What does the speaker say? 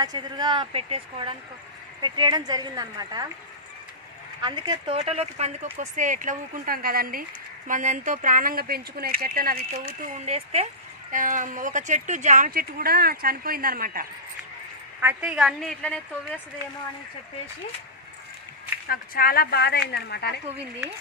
చెదురుగా పెట్టేయడం జరిగిందనమాట. అందుకే తోటలోకి పందికొక్కు వస్తే ఎట్లా ఊకుంటాం కదండి, మనం ఎంతో ప్రాణంగా పెంచుకునే చెట్లను అవి తవ్వుతూ ఉండేస్తే ఒక చెట్టు జామ చెట్టు కూడా చనిపోయిందనమాట. అయితే ఇక అన్నీ ఇట్లనే తవ్వేస్తుందేమో అని చెప్పేసి నాకు చాలా బాధ అయిందనమాట. తవ్వింది.